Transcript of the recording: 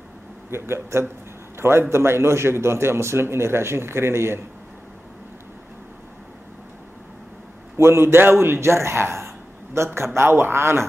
Riwaayadda dambe inoo sheegi doonta ee Muslim inay raashinka karinayeen. Wanudaawi ljarxa, dadka dhaawacaana.